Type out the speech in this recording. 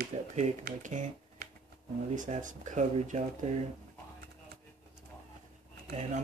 Get that pick. If I can't, well, at least I have some coverage out there. And I'm